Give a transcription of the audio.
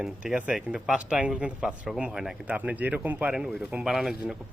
ঠিক আছে, কিন্তু পাঁচটা আঙ্গুল কিন্তু পাঁচ রকম হয় না, কিন্তু আপনি যেরকম পারেন ওই রকম বানানোর জন্য খুব।